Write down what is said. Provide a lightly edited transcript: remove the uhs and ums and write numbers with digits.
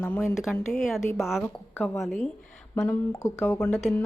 ఎందుకంటే అది బాగా కుక్ అవ్వాలి. మనం కుక్ అవ్వకుండా తిన్న.